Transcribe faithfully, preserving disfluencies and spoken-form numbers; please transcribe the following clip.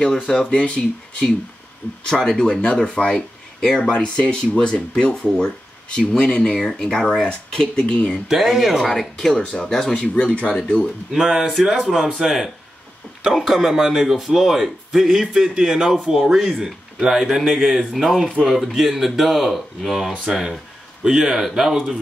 Kill herself. Then she she tried to do another fight. Everybody said she wasn't built for it. She went in there and got her ass kicked again. Damn. And then tried to kill herself. That's when she really tried to do it. Man, see, that's what I'm saying. Don't come at my nigga Floyd. He fifty and oh for a reason. Like, that nigga is known for getting the dub. You know what I'm saying? But yeah, that was the